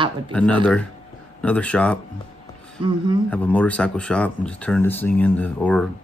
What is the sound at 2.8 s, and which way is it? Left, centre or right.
Speech, centre.